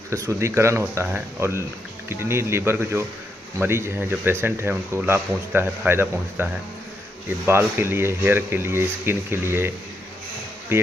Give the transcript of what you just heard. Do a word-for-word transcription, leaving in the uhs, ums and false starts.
शुद्धिकरण होता है और किडनी लीवर के जो मरीज हैं, जो पेशेंट हैं, उनको लाभ पहुंचता है, फ़ायदा पहुंचता है। ये बाल के लिए, हेयर के लिए, स्किन के लिए, पेट।